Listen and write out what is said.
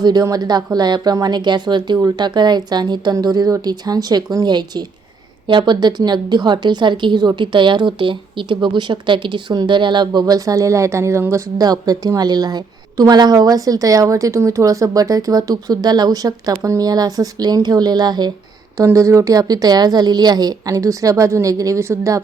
व्हिडिओमध्ये दाखवला याप्रमाणे गॅसवरती उलटा करायचा आणि तंदुरी रोटी छान शेकून घ्यायची. या पद्धतीने अगदी हॉटेलसारखी ही रोटी तयार होते. इथे बघू शकता किती सुंदर याला बबल्स आलेले आहेत आणि रंगसुद्धा अप्रतिम आलेला आहे. तुम्हाला हवं असेल तर यावरती तुम्ही थोडंसं बटर किंवा तूपसुद्धा लावू शकता, पण मी याला असंच प्लेन ठेवलेलं आहे. तंदुरी रोटी आपली तयार झालेली आहे आणि दुसऱ्या बाजूने ग्रेव्हीसुद्धा.